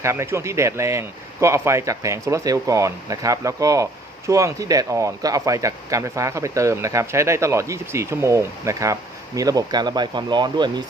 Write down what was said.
ครับในช่วงที่แดดแรงก็เอาไฟจากแผงโซลาร์เซลล์ก่อนนะครับ แล้วก็ช่วงที่แดดอ่อนก็เอาไฟจากการไฟฟ้าเข้าไปเติมนะครับ ใช้ได้ตลอด 24 ชั่วโมงนะครับ มีระบบการระบายความร้อนด้วยมี